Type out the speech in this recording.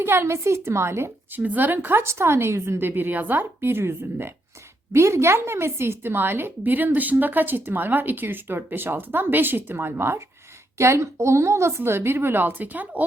Gelmesi ihtimali, şimdi zarın kaç tane yüzünde 1 yazar? Bir yüzünde. 1 gelmemesi ihtimali, 1'in dışında kaç ihtimal var? 2, 3, 4, 5, 6'dan 5 ihtimal var. Olma olasılığı 1 bölü 6 iken